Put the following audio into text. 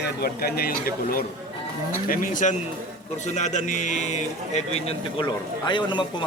Edward, kanya yung decolor. Eh minsan, kursunada ni Edwin yung decolor. Ayaw naman.